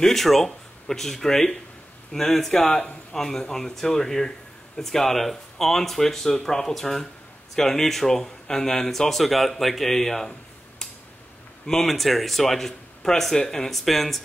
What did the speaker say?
Neutral, which is great. And then it's got on the tiller here, it's got a on switch, so the prop will turn. It's got a neutral, and then it's also got like a momentary. So I just press it and it spins.